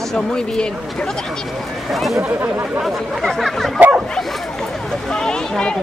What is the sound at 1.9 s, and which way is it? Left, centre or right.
Speech, centre.